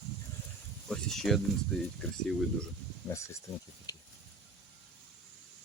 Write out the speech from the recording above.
Ось іще один стоїть, красивий дуже, м'ясистенький такий.